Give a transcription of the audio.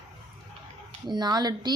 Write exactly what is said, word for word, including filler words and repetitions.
நாலு டி.